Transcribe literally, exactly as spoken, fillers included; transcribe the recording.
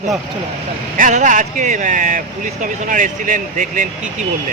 হ্যাঁ দাদা, আজকে আহ, পুলিশ কমিশনার এসেছিলেন, দেখলেন, কি কি বললেন?